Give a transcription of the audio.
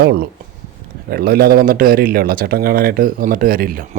ഉള്ളൂ. വെള്ളമില്ലാതെ വന്നിട്ട് കാര്യമില്ല, വെള്ളച്ചാട്ടം കാണാനായിട്ട് വന്നിട്ട് കാര്യമില്ല.